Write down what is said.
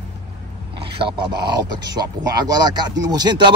A chapada alta que sua porra. Agora a caatinga, você entrava.